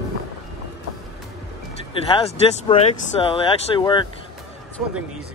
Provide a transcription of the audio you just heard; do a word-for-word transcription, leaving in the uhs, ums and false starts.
It has disc brakes, so they actually work. It's one thing the Easy.